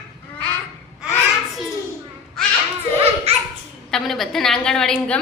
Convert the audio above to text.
તમને બધાને આંગણવાડીમાં ગમે?